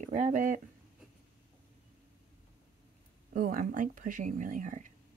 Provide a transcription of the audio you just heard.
Rabbit. Ooh, I'm like pushing really hard.